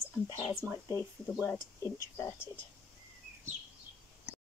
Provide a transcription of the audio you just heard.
And pairs might be for the word introverted.